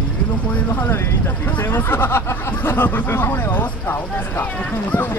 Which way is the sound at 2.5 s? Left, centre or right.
Left.